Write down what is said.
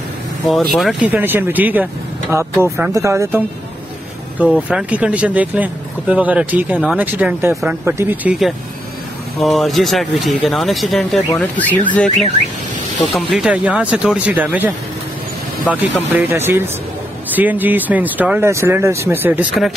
और बोनेट की कंडीशन भी ठीक है। आपको फ्रंट दिखा देता हूँ, तो फ्रंट की कंडीशन देख लें, कुप्पे वगैरह ठीक है, नॉन एक्सीडेंट है, फ्रंट पट्टी भी ठीक है और जी साइड भी ठीक है, नॉन एक्सीडेंट है। बोनेट की सील्स देख लें तो कंप्लीट है, यहाँ से थोड़ी सी डैमेज है, बाकी कंप्लीट है सील्स। CNG इसमें इंस्टॉल्ड है, सिलेंडर इसमें से डिस्कनेक्ट।